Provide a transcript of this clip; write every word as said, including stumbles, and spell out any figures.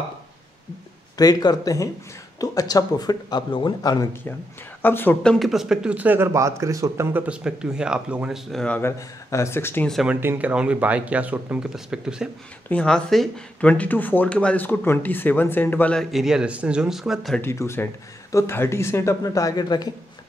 Trade करते हैं तो अच्छा प्रॉफिट आप लोगों ने अर्न किया। अब शॉर्ट टर्म के पर्सपेक्टिव से अगर बात करें, शॉर्ट टर्म का पर्सपेक्टिव है, आप लोगों ने अगर सिक्सटीन सेवनटीन के अराउंड में बाय किया शॉर्ट टर्म के पर्सपेक्टिव से, तो यहाँ से twenty two four के बाद इसको twenty seven Saint वाला area resistance zone, उसके बाद thirty two Saint, तो थर्टी सेंट अपना टारगेट रखें।